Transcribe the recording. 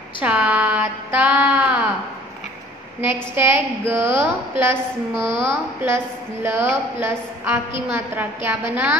छाता। नेक्स्ट है ग प्लस म प्लस ल प्लस आ की मात्रा, क्या बना?